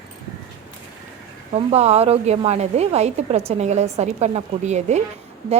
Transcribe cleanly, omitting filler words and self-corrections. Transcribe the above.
ரொம்ப ஆரோக்கியமானது, வயிற்று பிரச்சனைகளை சரி பண்ணக்கூடியது. இந்த.